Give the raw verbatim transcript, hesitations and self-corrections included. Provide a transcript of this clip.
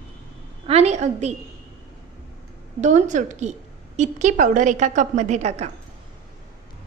आणि अगदी दोन चुटकी इतकी पावडर एका कपमध्ये टाका.